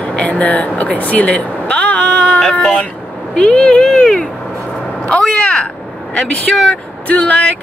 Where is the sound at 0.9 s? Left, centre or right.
Left.